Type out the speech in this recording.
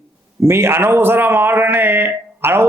మీ అనవసర మాటనే.